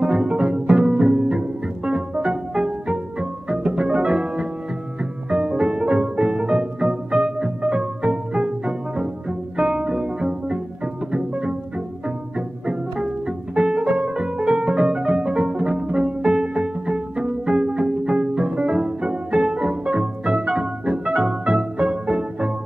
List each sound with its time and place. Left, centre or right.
0.0 s music: centre
11.1 s pizzicato: centre
12.4 s music: centre